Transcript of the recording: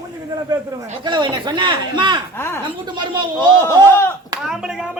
மூஞ்சி கிஞ்செல்லாம் பேசுறேன். மக்களை என்ன சொன்ன? அம்மா, நம்ம வீட்டு மருமக ஓஹோ. ஆம்பளைக்கு ஆம்பளை.